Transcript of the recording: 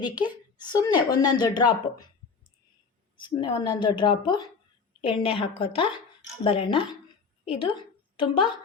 ಇದಕ್ಕೆ ಸುಮ್ಮನೆ ಒಂದೊಂದು ಡ್ರಾಪು ಎಣ್ಣೆ ಹಾಕೋತಾ ಬರೋಣ. ಇದು ತುಂಬ.